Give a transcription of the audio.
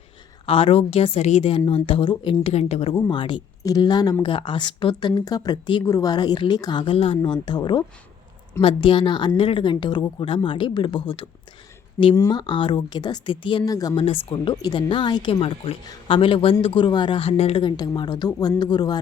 ಆರೋಗ್ಯ ಸರಿ ಇದೆ ಅನ್ನುವಂಥವರು 8 ಗಂಟೆವರೆಗೂ ಮಾಡಿ. ಇಲ್ಲ ನಮ್ಗೆ ಅಷ್ಟೊತ್ತು ತನಕ ಪ್ರತಿ ಗುರುವಾರ ಇರಲಿಕ್ಕಾಗಲ್ಲ ಅನ್ನುವಂಥವರು ಮಧ್ಯಾಹ್ನ 12 ಗಂಟೆವರೆಗೂ ಕೂಡ ಮಾಡಿ ಬಿಡಬಹುದು. ನಿಮ್ಮ ಆರೋಗ್ಯದ ಸ್ಥಿತಿಯನ್ನು ಗಮನಿಸ್ಕೊಂಡು ಇದನ್ನು ಆಯ್ಕೆ ಮಾಡ್ಕೊಳ್ಳಿ. ಆಮೇಲೆ ಒಂದು ಗುರುವಾರ 12 ಗಂಟೆಗೆ ಮಾಡೋದು, ಒಂದು ಗುರುವಾರ.